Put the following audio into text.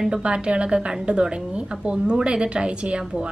രണ്ട് പാർട്ടുകളൊക്കെ കണ്ടു തുടങ്ങി. അപ്പോൾ ഒന്നുകൂടെ ഇത് ട്രൈ ചെയ്യാൻ പോവാണ്.